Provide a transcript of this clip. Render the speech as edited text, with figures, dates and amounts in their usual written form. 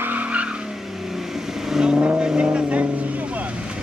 Dá um 180 certinho, mano.